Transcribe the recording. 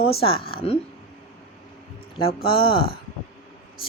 3แล้วก็